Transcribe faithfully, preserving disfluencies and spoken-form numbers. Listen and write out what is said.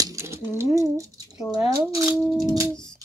Mm-hmm. Close.